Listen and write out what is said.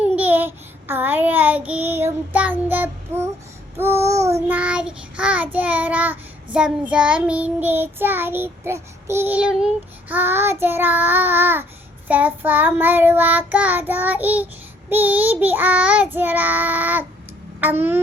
അഴകിയും തങ്കപ്പൂ പൂനാരി Hajara, സംസമിന്റെ ചരിത്രത്തിലുണ്ട് Hajara. Safa Marwa kadhai Bibi Hajara.